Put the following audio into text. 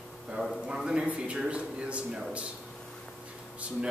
One of the new features is notes. So